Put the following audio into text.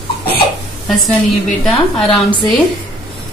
हंसना नहीं है बेटा, आराम से।